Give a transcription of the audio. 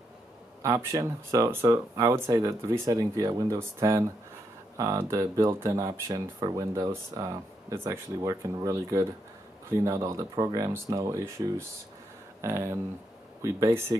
Option. So I would say that resetting via Windows 10, the built-in option for Windows, it's actually working really good. Clean out all the programs, no issues, and we basically